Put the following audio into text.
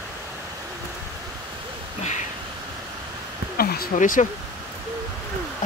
Vamos, Fabricio.